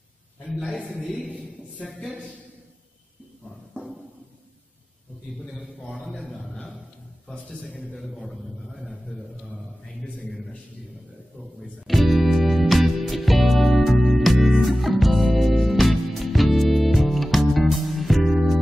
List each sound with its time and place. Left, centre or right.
1.1 s a man's voice: centre
6.0 s a sound: centre
7.9 s a man's voice: centre
11.9 s music: centre